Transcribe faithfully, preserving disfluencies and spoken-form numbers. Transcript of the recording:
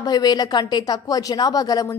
యాభై వేల కంటే తక్కువ జనాభా గల.